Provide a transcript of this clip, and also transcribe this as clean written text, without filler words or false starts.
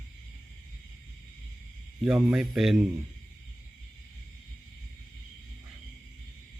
ย่อมไม่เป็น